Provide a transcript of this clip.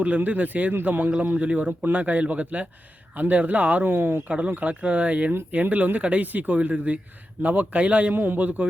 ஊர்லேருந்து இந்த சேர்ந்தமங்கலம்னு சொல்லி வரும், புன்னாக்காயல் பக்கத்தில். அந்த இடத்துல ஆறும் கடலும் கலக்கிற எண்டில் வந்து கடைசி கோவில் இருக்குது. நவ கைலாயமும் 9 கோவில்.